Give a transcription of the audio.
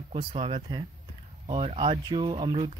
आपको स्वागत है। और आज जो अमरूद।